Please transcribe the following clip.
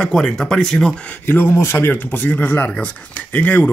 40 parisino y luego hemos abierto posiciones largas en euro.